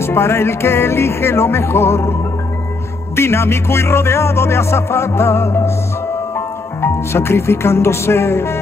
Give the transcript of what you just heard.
Para el que elige lo mejor, dinámico y rodeado de azafatas, sacrificándose.